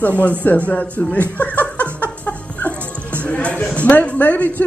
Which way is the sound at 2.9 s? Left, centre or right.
Left.